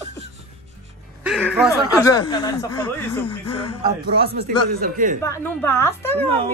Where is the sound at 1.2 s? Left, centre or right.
Centre.